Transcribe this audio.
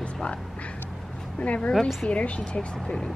Spot. Whenever we feed her, she takes the food and